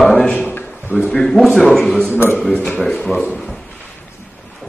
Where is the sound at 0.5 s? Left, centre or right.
Left.